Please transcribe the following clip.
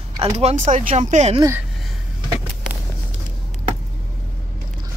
And once I jump in,